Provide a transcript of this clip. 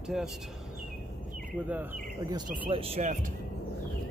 Test with against a flat shaft.